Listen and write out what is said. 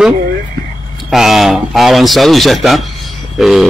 Ha avanzado y ya está.